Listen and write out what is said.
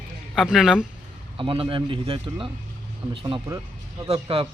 আপনার নাম? আমার নাম এমডি হিদায়তুল্লাহ, আমি সোনাপুরের। পদক্ষেপ।